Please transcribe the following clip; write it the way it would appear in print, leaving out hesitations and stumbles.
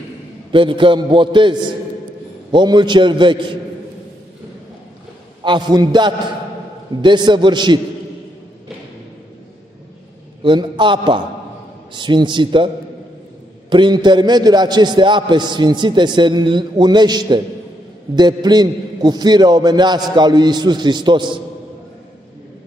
Pentru că în botez, omul cel vechi, afundat desăvârșit în apa sfințită, prin intermediul acestei ape sfințite se unește de plin cu firea omenească a lui Iisus Hristos.